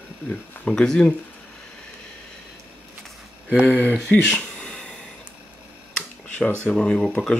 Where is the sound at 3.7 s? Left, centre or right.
Left.